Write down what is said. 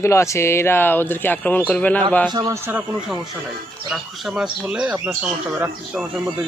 আছে, এরা ওদেরকে আক্রমণ করবে না বা? রাক্ষসা মাছ ছাড়া কোনো সমস্যা নাই। রাক্ষসা মাছ হলে আপনার সমস্যা হবে। রাক্ষসা মাছের মধ্যে।